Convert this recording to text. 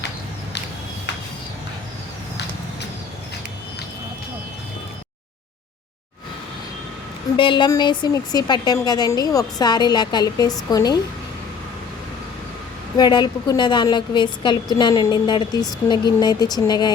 బెల్లం వేసి మిక్సీ పట్టాం కదండి, ఒకసారి ఇలా కలిపేసుకొని వెడల్పుకున్న దానిలోకి వేసి కలుపుతున్నానండి. ఇందాక తీసుకున్న గిన్నె అయితే చిన్నగా.